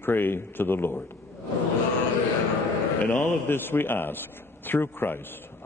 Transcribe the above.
Pray to the Lord. And all of this we ask through Christ.